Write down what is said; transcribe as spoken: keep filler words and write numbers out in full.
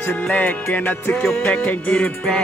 Your leg and I took your pack, can't get it back.